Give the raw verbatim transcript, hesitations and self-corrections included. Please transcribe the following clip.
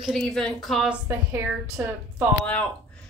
Could even cause the hair to fall out.